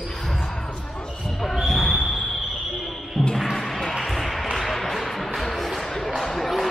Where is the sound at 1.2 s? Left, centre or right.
Centre.